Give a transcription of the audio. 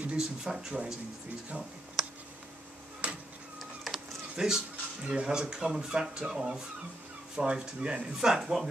Do some factorising of these, can't we? This here has a common factor of 5 to the n. In fact, what I'm